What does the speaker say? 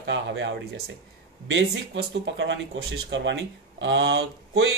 હવે આવડી જશે. બેઝિક વસ્તુ પકડવાની કોશિશ કરવાની. કોઈ.